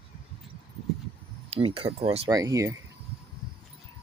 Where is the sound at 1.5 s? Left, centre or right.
Right.